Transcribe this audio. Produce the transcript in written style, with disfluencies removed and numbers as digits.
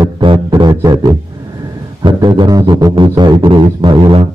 Derajate. Haddatsana sapa Musa ibnu Ismail.